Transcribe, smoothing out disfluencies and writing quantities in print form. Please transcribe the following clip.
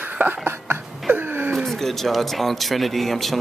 What's good, y'all? It's Unc Trinity. I'm chilling.